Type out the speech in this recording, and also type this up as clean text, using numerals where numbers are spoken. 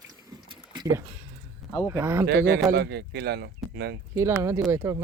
આવું કે? આમ તો જો ખાલી. બાકી કિલ્લાનો નંગ. ખીલાનો નથી ભાઈ, થોડોક.